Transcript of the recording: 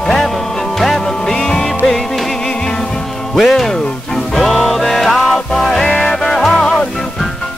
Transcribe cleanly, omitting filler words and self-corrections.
Heaven is heavenly, baby. Well, you know that I'll forever hold you.